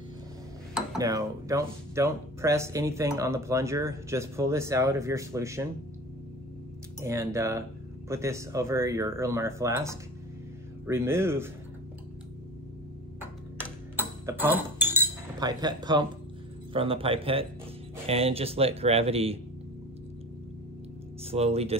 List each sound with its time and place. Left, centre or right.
0.9 s speech: centre
7.0 s speech: centre
13.9 s clink: centre
16.7 s speech: centre
21.3 s speech: right